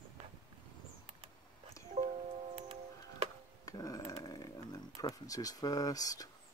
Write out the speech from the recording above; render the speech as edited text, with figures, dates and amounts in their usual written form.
Okay, and then preferences first.